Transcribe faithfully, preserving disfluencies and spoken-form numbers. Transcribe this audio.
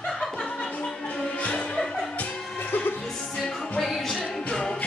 This equation, girl.